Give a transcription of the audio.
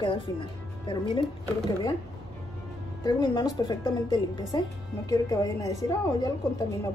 Queda al final. Pero miren, quiero que vean. Traigo mis manos perfectamente limpias, ¿eh? No quiero que vayan a decir, oh, ya lo contaminó.